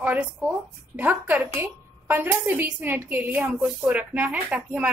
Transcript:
और इसको ढक करके 15 से 20 मिनट के लिए हमको इसको रखना है ताकि हमारा।